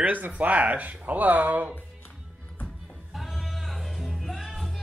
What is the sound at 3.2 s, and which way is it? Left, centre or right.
Music, centre.